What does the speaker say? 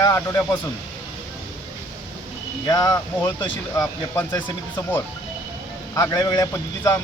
आठवड्यापासून या मोहोळ तहसील आपल्या पंचायत समितीसमोर आगळ्या वेगळ्या पद्धतीचं.